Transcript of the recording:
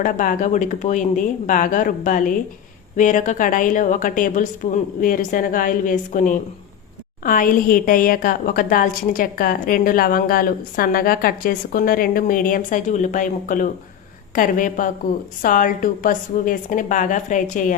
కూడా బాగా ఉడికిపోయింది. బాగా రుబ్బాలి. వేరొక కడాయిలో 1 టేబుల్ స్పూన్ వేరుశనగ ఆయిల్ వేసుకుని ఆయిల్ హీట్ అయ్యాక ఒక దాల్చిన చెక్క, 2 లవంగాలు, సన్నగా కట్ చేసుకున్న 2 మీడియం సైజు ఉల్లిపాయ ముక్కలు, కరివేపాకు, సాల్ట్, పసుపు వేసుకుని బాగా ఫ్రై చేయాలి.